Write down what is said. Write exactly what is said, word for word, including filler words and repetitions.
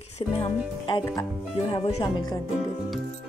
इसमें हम एग जो है वो शामिल कर देंगे।